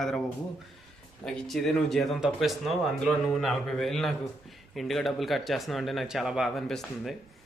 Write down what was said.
కాదురా బాబు, నాకు ఇచ్చేది నువ్వు జీతం తక్కువ ఇస్తున్నావు, అందులో నువ్వు 40,000 నాకు ఇంటిగా డబ్బులు కట్ చేస్తున్నావు అంటే నాకు చాలా బాధ అనిపిస్తుంది.